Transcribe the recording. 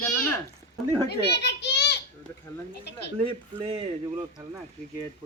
না হয়েছে। এটা কি? খেলনা, প্লে প্লে যেগুলো খেলনা, ক্রিকেট।